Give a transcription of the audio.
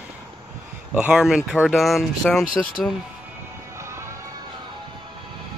A Harman Kardon sound system.